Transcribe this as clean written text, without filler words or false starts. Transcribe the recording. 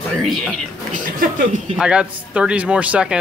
I already ate it. I got 30 more seconds.